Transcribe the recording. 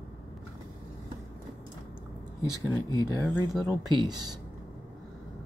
He's going to eat every little piece.